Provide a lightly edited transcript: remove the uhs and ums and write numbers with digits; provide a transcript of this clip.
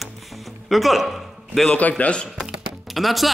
They're good. They look like this, and that's that.